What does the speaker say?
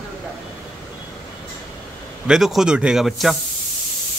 वे तो खुद उठेगा बच्चा।